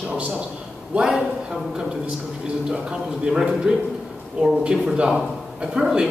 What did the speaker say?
Ourselves. Why have we come to this country? Is it to accomplish the American dream, or we came for da'wah? Apparently,